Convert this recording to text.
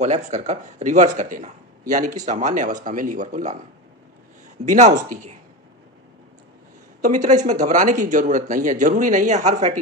Collapse कर कर reverse कर देना, यानी कि सामान्य अवस्था में लीवर को लाना बिना औषधि के। तो मित्र इसमें घबराने की जरूरत नहीं है, जरूरी नहीं है हर फैटी।